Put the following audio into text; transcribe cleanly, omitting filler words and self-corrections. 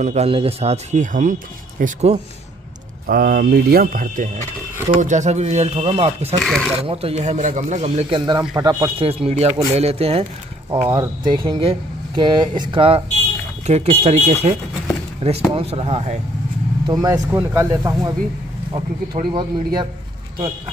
निकालने के साथ ही हम इसको मीडिया भरते हैं। तो जैसा भी रिजल्ट होगा मैं आपके साथ शेयर करूँगा। तो यह है मेरा गमला। गमले के अंदर हम फटाफट से इस मीडिया को ले लेते हैं और देखेंगे कि इसका कि किस तरीके से रिस्पॉन्स रहा है। तो मैं इसको निकाल लेता हूँ अभी, और क्योंकि थोड़ी बहुत मीडिया तो।